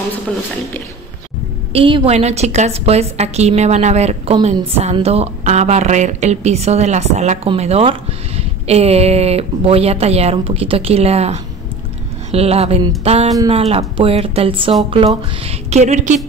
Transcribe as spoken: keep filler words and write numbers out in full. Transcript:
Vamos a ponernos a limpiar. Y bueno, chicas, pues aquí me van a ver comenzando a barrer el piso de la sala comedor. Eh, voy a tallar un poquito aquí la, la ventana, la puerta, el zoclo. Quiero ir quitando.